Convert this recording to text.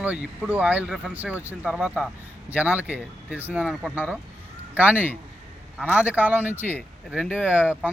ఇప్పుడు oil refinery వచ్చిన తర్వాత జనాలకి తెలిసిందని అనుకుంటున్నారు. కానీ అనాది కాలం నుంచి.